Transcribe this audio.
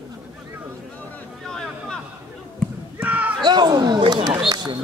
Oh!